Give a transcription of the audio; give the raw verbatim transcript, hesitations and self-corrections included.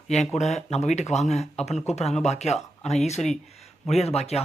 என் கூட நம்ம வீட்டுக்கு வாங்க அப்படின்னு கூப்பிட்றாங்க பாக்கியா. ஆனால் ஈஸ்வரி, முடியாது பாக்கியா.